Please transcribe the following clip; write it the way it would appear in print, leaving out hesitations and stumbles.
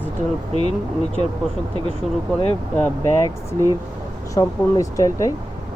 Digital print, নিচের portion থেকে শুরু করে ব্যাক, স্লিভ সম্পূর্ণ স্টাইলটাই।